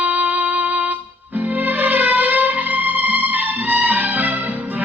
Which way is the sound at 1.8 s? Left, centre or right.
Right.